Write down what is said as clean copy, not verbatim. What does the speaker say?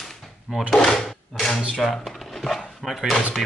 More a hand strap, micro USB